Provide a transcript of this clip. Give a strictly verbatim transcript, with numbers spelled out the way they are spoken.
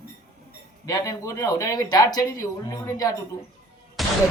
બે ત્રણ ગોદડા ઉડાડી એવી ઢાઢ ચડી ગઈ, ઉલટી ઉલટીને જાતું હતું.